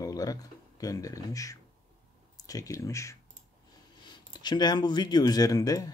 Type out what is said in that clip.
Olarak gönderilmiş, çekilmiş. Şimdi hem bu video üzerinde.